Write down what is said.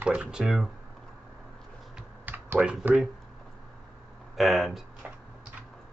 Equation 2, equation 3, and